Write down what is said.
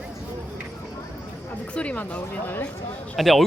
아, 목소리만 나오게 해달래? 아, 근데 얼굴.